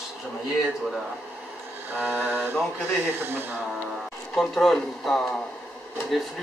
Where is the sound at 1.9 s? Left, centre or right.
Right.